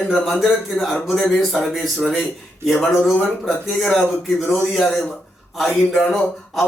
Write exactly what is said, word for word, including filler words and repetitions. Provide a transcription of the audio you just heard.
என்ற மந்திரத்தின் அற்புதமே சரபேஸ்வரே. எவனொருவன் பிரத்யேகராவுக்கு விரோதியாக ஆகின்றானோ.